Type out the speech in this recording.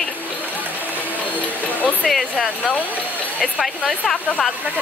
Ou seja, não, esse parque não está aprovado para